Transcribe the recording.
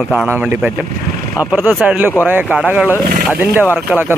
കാണാൻ വേണ്ടി പറ്റും. അപ്പുറത്തെ സൈഡിൽ കുറേ കടകൾ, അതിന്റെ വർക്കുകളൊക്കെ.